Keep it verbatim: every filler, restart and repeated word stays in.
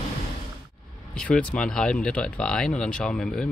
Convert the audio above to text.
Ich fülle jetzt mal einen halben Liter etwa ein und dann schauen wir im Öl.